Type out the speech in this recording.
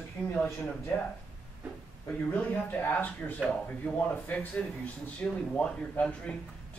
Accumulation of debt. But you really have to ask yourself, if you want to fix it, if you sincerely want your country to